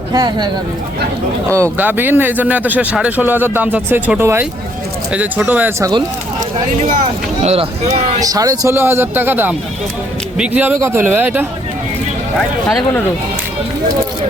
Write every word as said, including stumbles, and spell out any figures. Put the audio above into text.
হ্যাঁ হ্যাঁ গাবি। ও গাবিন, এই জন্য এত সে সাড়ে ষোলো হাজার দাম চাচ্ছে ছোট ভাই। এই যে ছোট ভাইয়ের ছাগল, ওরা সাড়ে ষোলো হাজার টাকা দাম। বিক্রি হবে কত হলে ভাই এটা? সাড়ে পনেরো।